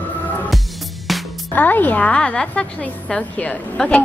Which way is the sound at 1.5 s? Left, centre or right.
Left.